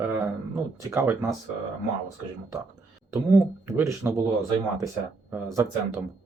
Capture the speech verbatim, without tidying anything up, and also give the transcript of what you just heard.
Ну, цікавить нас е, мало, скажімо так. Тому вирішено було займатися е, з акцентом.